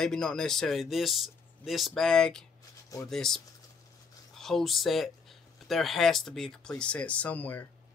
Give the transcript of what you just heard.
Maybe not necessarily this bag or this whole set, but there has to be a complete set somewhere.